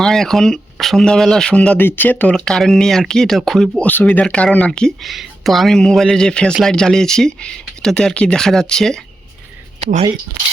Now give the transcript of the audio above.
মা এখন সন্ধ্যাবেলা সন্ধ্যা দিচ্ছে, তো কারেন্ট নিয়ে আর কি, এটা খুবই অসুবিধার কারণ আর কি। তো আমি মোবাইলে যে ফ্ল্যাশ লাইট জ্বালিয়েছি, এটাতে আর কি দেখা যাচ্ছে। তো ভাই।